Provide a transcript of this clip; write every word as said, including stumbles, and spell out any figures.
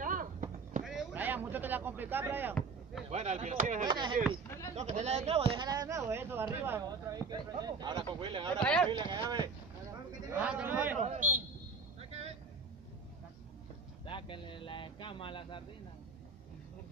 Brian, mucho te la complicás, Brian. Bueno, el bien sí es el Buena, Elvis. Toque, déjala de nuevo, déjala de nuevo, eso, arriba. Ahora con William, ahora con William, allá ve. Ah, tenemos otro. Sáquenle la escama a la sardina.